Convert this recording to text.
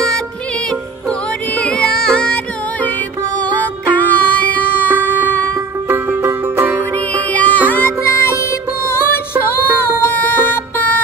পাখি পড়িয়া রইব কায়া, উড়িয়া যাইব সোয়া।